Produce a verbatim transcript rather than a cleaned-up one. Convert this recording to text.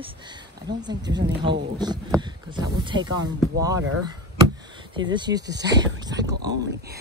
I don't think there's any holes because that will take on water. See, this used to say recycle only.